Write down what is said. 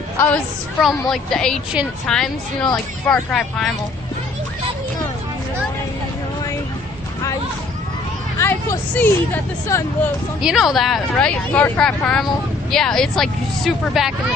I was from like the ancient times, you know, like Far Cry Primal. I foresee that the sun will. You know that, right? Far Cry Primal? Yeah, it's like super back in the